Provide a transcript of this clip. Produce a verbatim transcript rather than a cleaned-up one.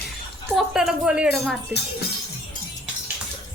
पोपटाला गोल येडं मारते.